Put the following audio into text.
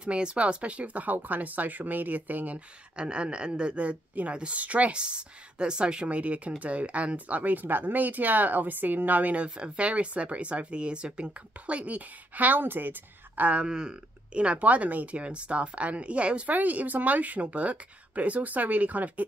Me as well, especially with the whole kind of social media thing and the you know, the stress that social media can do, and like reading about the media, obviously knowing of various celebrities over the years who have been completely hounded, you know, by the media and stuff. And yeah, it was an emotional book, but it was also really kind of, it